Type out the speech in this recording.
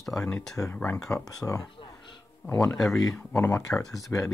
That I need to rank up, so I want every one of my characters to be at